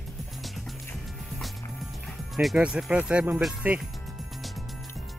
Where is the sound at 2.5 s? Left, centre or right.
Centre.